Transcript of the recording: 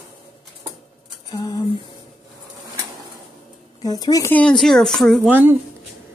Got three cans here of fruit. One